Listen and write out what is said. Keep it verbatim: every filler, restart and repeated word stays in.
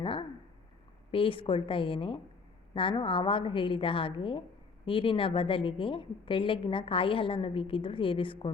ಬೇಯಿಸ್ಕೊಳ್ತಾ ಇದ್ದೇನೆ. ನಾನು ಆವಾಗ ಹೇಳಿದ ಹಾಗೆ ನೀರಿನ ಬದಲಿಗೆ ತೆಳ್ಳಗಿನ ಕಾಯಿ ಹಾಲನ್ನು ಬೇಕಿದ್ದರೂ ಸೇರಿಸ್ಕೊಂಡು.